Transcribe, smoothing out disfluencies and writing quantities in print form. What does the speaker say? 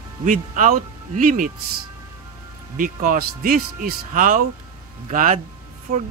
Without limits. Because this is how God forgives.